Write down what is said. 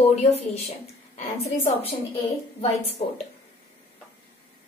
Body of lesion. Answer is option A, white spot.